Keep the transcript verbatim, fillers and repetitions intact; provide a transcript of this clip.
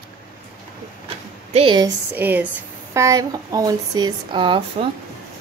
This is five ounces of.